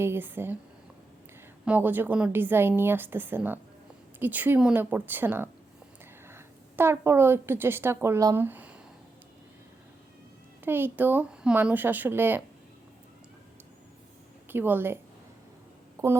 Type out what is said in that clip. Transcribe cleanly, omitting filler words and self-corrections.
গেছে, মগজে কোনো ডিজাইনই আসতেছে না, কিছুই মনে পড়ছে না। তারপরও একটু চেষ্টা করলাম। তো এই তো মানুষ আসলে কি বলে, কোনো।